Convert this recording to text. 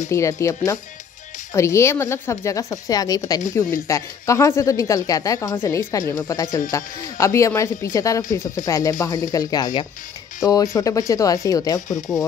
ही रहती है अपना। और ये मतलब सब जगह सबसे आगे ही पता नहीं क्यों मिलता है, कहाँ से तो निकल के आता है कहाँ से नहीं, इसका नहीं हमें पता चलता। अभी हमारे से पीछे था ना, फिर सबसे पहले बाहर निकल के आ गया। तो छोटे बच्चे तो ऐसे ही होते हैं, फुरकू।